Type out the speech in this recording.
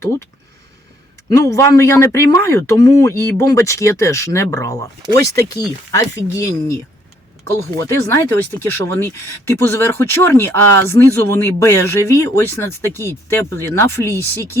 Тут. Ну, ванну я не приймаю, тому і бомбочки я теж не брала. Ось такі офігенні колготи. Знаєте, ось такі, що вони типу зверху чорні, а знизу вони бежеві. Ось на такі теплі на флісіки.